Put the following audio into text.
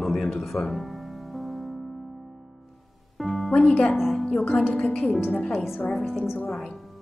On the end of the phone. When you get there, you're kind of cocooned in a place where everything's all right.